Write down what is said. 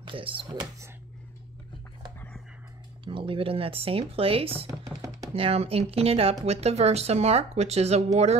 This with. I'm gonna leave it in that same place. Now I'm inking it up with the Versamark, which is a water